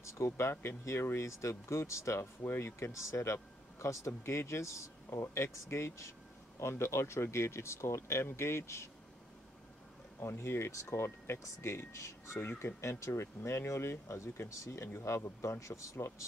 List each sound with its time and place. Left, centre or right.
0.0 s speech: left
10.2 s speech: left